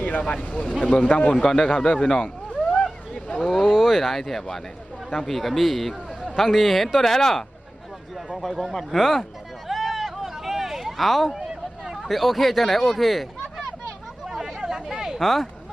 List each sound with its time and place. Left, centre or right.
0.8 s speech: left
1.4 s speech: centre
1.6 s speech: left
2.0 s speech: left
2.2 s vehicle: left
3.6 s a man's voice: centre
7.0 s a man's voice: centre
9.0 s a man's voice: centre
9.6 s a sound: centre
11.9 s speech: centre
14.3 s a sound: centre